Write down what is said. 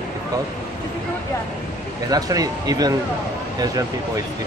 Difficult? Difficult, yeah. It's actually even Asian people, it's